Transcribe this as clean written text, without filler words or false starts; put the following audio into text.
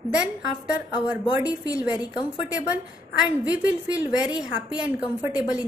Then after our body feel very comfortable and we will feel very happy and comfortable in.